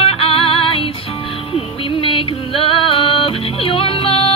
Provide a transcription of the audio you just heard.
Eyes. We make love. You're